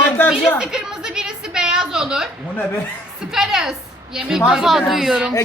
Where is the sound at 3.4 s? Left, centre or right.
Centre.